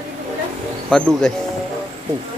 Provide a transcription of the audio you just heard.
Padu guys. Oh.